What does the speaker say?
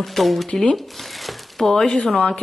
Molto utili. Poi ci sono anche